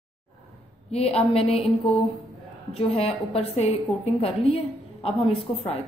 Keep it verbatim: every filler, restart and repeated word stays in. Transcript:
ये अब मैंने इनको जो है ऊपर से कोटिंग कर ली है। अब हम इसको फ्राई।